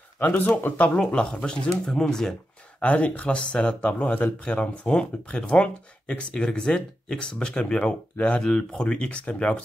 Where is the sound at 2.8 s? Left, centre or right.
Left.